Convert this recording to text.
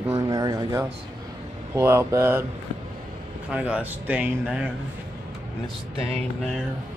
Room area, I guess. Pull out bed. Kind of got a stain there and a stain there.